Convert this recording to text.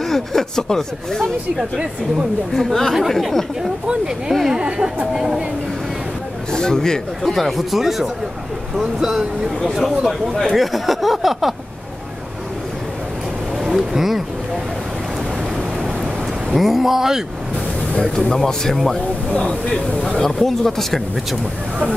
そうです。寂しいからとりあえずついてこいみたいな。喜んでね。全然全然。すげえ。ことは普通でしょ。散々ちょうど本当。うん。うまい。生千枚。ポン酢が確かにめっちゃうまい。